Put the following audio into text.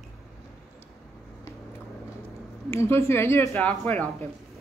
Non so scegliere tra acqua e latte.